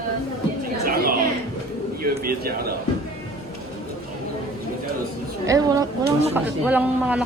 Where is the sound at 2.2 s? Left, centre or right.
Right.